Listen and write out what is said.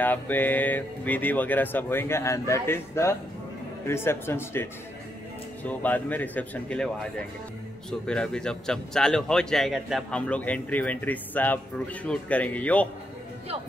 यहाँ पे विधि वगैरह सब होएंगे and that is the reception stage. So बाद में रिसेप्शन के लिए वहाँ जाएंगे। सो फिर अभी जब जब चालू हो जाएगा तब हम लोग एंट्री वेंट्री सब शूट करेंगे। यो।